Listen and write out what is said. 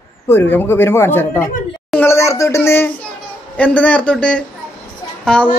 വരൂ, നമുക്ക് വരുമ്പോ കാണിച്ചു തരാം കേട്ടോ. നിങ്ങള് നേരത്തെ വിട്ടുന്ന് എന്ത് നേരത്തെ വിട്ട്?